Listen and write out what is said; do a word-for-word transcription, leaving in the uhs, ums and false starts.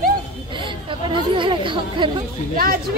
Paparazzi वाला काम करो। राजवीर।